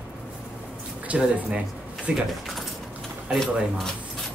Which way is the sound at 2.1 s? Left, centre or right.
Centre.